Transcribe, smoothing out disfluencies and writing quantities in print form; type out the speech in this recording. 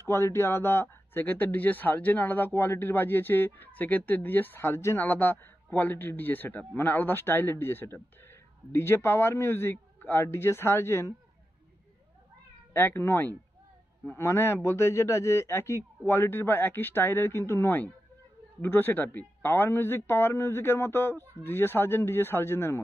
Quality আলাদা, সেক্ষেত্রে DJ surgeon আলাদা কোয়ালিটির বাজিয়েছে, সেক্ষেত্রে ডিজে সার্জেন আলাদা কোয়ালিটির DJ set up, মানে আলাদা স্টাইলের DJ set up. DJ power music আর ডিজে সার্জেন এক নয়, মানে বলতে যেটা যে একই কোয়ালিটির বা একই স্টাইলের কিন্তু নয় দুটো সেট আপই। পাওয়ার মিউজিক পাওয়ার মিউজিকের মতো, DJ surgeon DJ সার্জেনের মতো।